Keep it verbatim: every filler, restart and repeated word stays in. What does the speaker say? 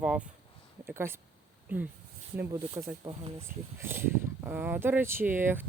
Якась, не буду казати поганих слів. А, до речі,